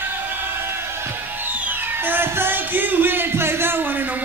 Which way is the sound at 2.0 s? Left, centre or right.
Right.